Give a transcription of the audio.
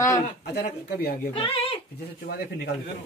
अचानक कभी आ गया, पीछे से चुबा दे फिर निकाल देते।